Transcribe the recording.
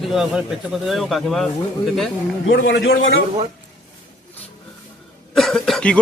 ওখানে পেচ্ছাপ করতে যাই এবং কাকিমা থেকে। জোর বলো, জোর বলো। কি?